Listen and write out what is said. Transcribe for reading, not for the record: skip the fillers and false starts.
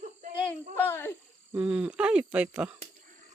땡벌. 아, 이뻐, 이뻐.